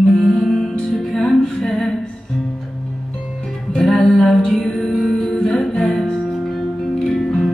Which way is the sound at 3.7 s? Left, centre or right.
Centre.